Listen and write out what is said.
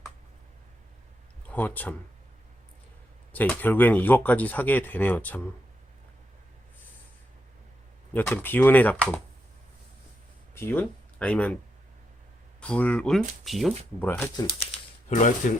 참. 제가 결국에는 이것까지 사게 되네요, 참. 여튼 비운의 작품. 비운? 아니면 불운? 비운? 뭐라 하여튼 별로 하여튼.